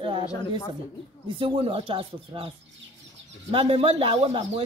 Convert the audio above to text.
Arrondissement. Bisi wunu o tcha souffrance. Ma me mo la we ma mo.